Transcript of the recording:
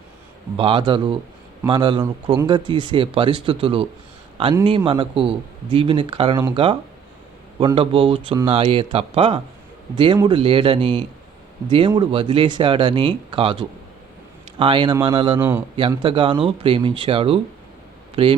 బాధలు, మనలను కృంగతీసే పరిస్థితులు అన్నీ మనకు దీవెనకరణముగా ఉండబోవుచున్నాయే తప్ప దేవుడు లేడని, దేవుడు వదిలేశాడని కాదు. ఆయన మనలను ఎంతగానో ప్రేమించాడు.